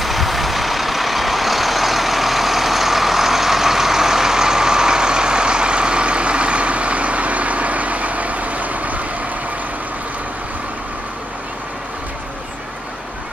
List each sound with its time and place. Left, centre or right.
0.0 s vehicle: centre; by 9.0 s right